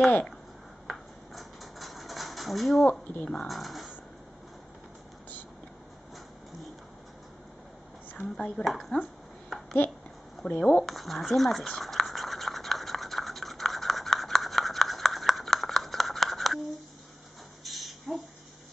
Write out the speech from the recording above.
お湯を入れます。1、2、3倍ぐらいかな。で、これを混ぜ混ぜします。はい。